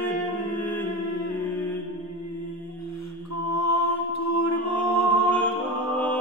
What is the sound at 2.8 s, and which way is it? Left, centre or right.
Mantra, left.